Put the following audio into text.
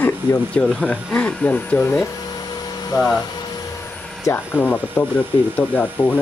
យកម្ជុលមានម្ជុលនេះបាទចាក់ក្នុងមួយបន្ទប់ឬពីរបន្ទប់ដែលអត់ពុះ។